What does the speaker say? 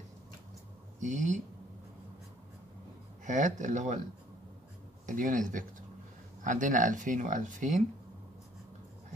E hat اللي هو ال unit vector. عندنا 2000 و2000.